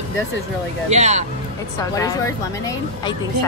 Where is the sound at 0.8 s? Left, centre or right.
Centre.